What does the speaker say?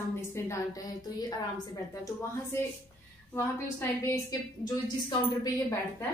हमने इसने डांटा है तो ये आराम से बैठता है। तो वहाँ पे उस टाइम पे इसके जो जिस काउंटर पे ये बैठता है।